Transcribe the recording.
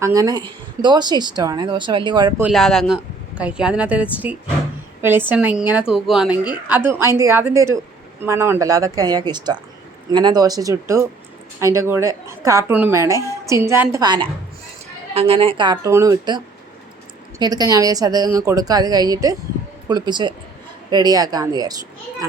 അങ്ങനെ ദോശ ഇഷ്ടമാണ്. ദോശ വലിയ കുഴപ്പമില്ലാതെ അങ്ങ് കഴിക്കും. അതിനകത്ത് ഇച്ചിരി വെളിച്ചെണ്ണ ഇങ്ങനെ തൂക്കുവാണെങ്കിൽ അത് അതിന്റെ ഒരു മണമുണ്ടല്ലോ, അതൊക്കെ അയാൾക്ക് ഇഷ്ടമാണ്. അങ്ങനെ ദോശ ചുട്ടു. അതിന്റെ കൂടെ കാർട്ടൂണും വേണേ, ചിഞ്ചാന്റെ ഫാനാണ്. അങ്ങനെ കാർട്ടൂണും ഇട്ട് ഇതൊക്കെ ഞാൻ വിചാരിച്ചു അത് അങ്ങ് കൊടുക്കാം, അത് കഴിഞ്ഞിട്ട് കുളിപ്പിച്ച് റെഡിയാക്കാമെന്ന് വിചാരിച്ചു.